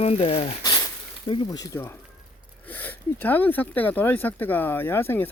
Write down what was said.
그런데 여기 보시죠. 이 작은 삭대가, 도라지 삭대가 야생에.